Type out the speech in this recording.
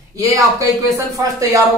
ये आपका equation first तैयार हो।